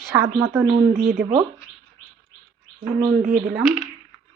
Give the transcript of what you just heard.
স্বাদ মতো নুন দিয়ে দেব। নুন দিয়ে দিলাম।